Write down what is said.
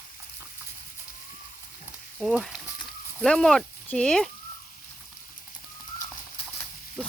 โอ้ เลอะหมด ฉี